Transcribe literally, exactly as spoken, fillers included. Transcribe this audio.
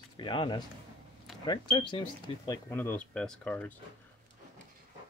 To be honest, Dragon type seems to be like one of those best cards.